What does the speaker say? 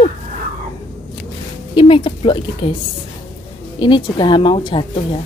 Ini meh ceblok iki, guys. Ini juga mau jatuh ya.